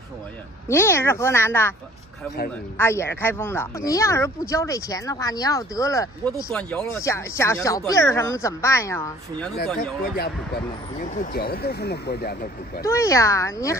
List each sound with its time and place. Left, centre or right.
0.7 s speech: centre
2.8 s speech: centre
10.0 s speech: left
12.8 s speech: centre